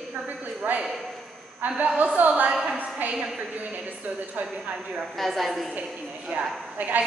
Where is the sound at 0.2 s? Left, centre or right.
Right.